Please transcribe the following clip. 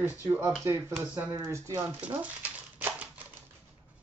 Here's to update for the Senators, Dion Phaneuf.